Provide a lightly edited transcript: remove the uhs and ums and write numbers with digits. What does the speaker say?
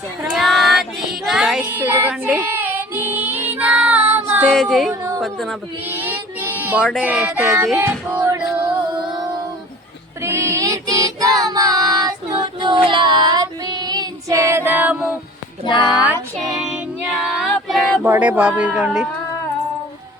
Guys, ఇదిగోండి stage, పొద్దున birthday stage. ప్రీతితో మా స్తుతులర్పించెదము దాక్షిణ్య. బర్త్డే బాబు ఇదిగోండి.